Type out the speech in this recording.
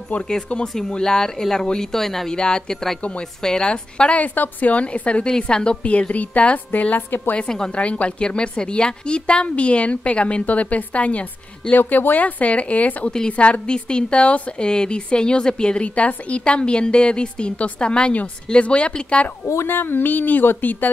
Porque es como simular el arbolito de Navidad que trae como esferas. Para esta opción estaré utilizando piedritas de las que puedes encontrar en cualquier mercería y también pegamento de pestañas. Lo que voy a hacer es utilizar distintos diseños de piedritas y también de distintos tamaños. Les voy a aplicar una mini gotita.